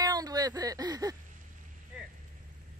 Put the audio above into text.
With it. Here.